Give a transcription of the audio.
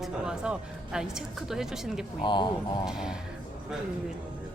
들어와서 나이 체크도 해주시는 게 보이고 그.